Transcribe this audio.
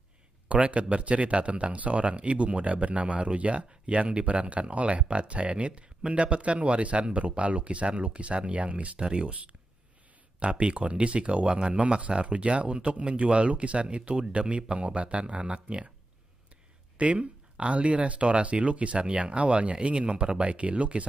Cracked bercerita tentang seorang ibu muda bernama Ruja yang diperankan oleh Pat Chayanit mendapatkan warisan berupa lukisan-lukisan yang misterius. Tapi kondisi keuangan memaksa Ruja untuk menjual lukisan itu demi pengobatan anaknya. Tim ahli restorasi lukisan yang awalnya ingin memperbaiki lukisan